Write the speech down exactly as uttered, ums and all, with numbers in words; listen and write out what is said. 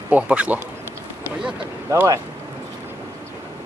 О, пошло. Поехали. Давай.